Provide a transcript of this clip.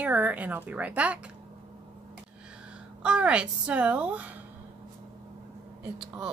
Mirror, and I'll be right back. Alright, so it's all